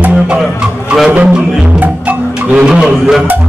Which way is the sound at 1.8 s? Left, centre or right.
Right.